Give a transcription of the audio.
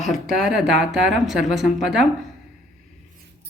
ಹರ್ತಾರ ದಾತಾರಂ ಸರ್ವಸಂಪದಾಂ.